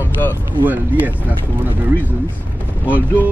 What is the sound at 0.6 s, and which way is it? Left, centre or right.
Speech, right.